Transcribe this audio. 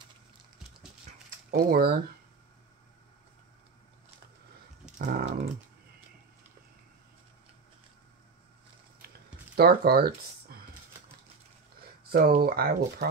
Or Dark Arts. So I will probably